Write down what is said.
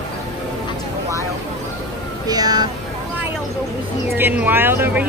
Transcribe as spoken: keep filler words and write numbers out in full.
That took a while. Yeah. Wild over here. It's getting wild over here.